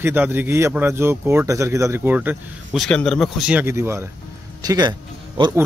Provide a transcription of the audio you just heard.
दादरी की अपना जो कोर्ट है, चरखी दादरी कोर्ट, उसके अंदर में खुशियां की दीवार है, ठीक है। और।